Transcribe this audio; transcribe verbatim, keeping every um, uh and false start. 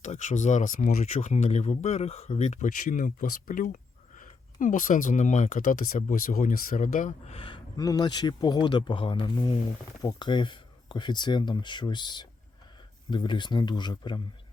Так що зараз, може, чухну на лівий берег, відпочину, посплю. Ну, бо сенсу немає кататися, бо сьогодні середа. Ну, наче і погода погана, ну, по кайф коефіцієнтам щось дивлюсь, не дуже прям.